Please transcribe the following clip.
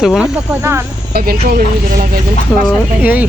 না। তো এই।